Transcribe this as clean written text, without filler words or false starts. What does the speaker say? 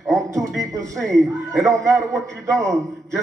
I'm too deep in sin. It don't matter what you done. Just